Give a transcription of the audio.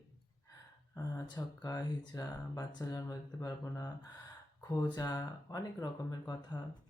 ছক্কা, হিজড়া, বাচ্চা জন্ম দিতে পারবো না, খোঁজা, অনেক রকমের কথা।